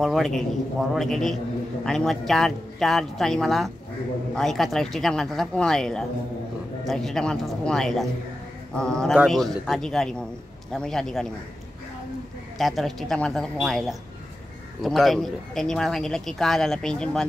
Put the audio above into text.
Forward केली आणि मग 4 दिवसांनी मला एका ट्रस्टीच्या माणसाचा फोन आलेला. ट्रस्टीच्या माणसाचा फोन आलेला, रमेश बोलले ते? अधिकारी म्हणून, रमेश अधिकारी म्हणून त्या ट्रस्टीच्या माणसाचा फोन आलेला. तर मग त्यांनी मग काय बोलले? त्यांनी मला सांगितलं की काय झालं, पेन्शन बंद.